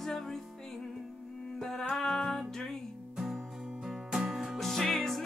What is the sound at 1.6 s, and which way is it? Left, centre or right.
Music, centre.